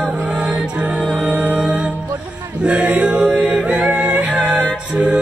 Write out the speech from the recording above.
Leo.